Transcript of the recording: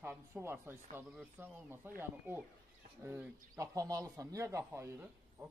Su varsa isladıb örtsən, olmasa, yəni o qapamalısan. Niyə qapayırıq?